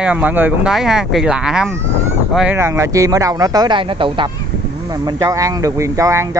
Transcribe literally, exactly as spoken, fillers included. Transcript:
Mọi người cũng thấy ha, kỳ lạ không? Có nghĩa rằng là chim ở đâu nó tới đây nó tụ tập, mình cho ăn được quyền cho ăn.